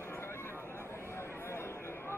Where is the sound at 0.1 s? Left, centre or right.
Left.